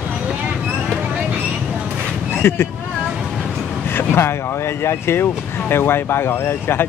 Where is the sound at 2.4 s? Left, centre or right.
Left.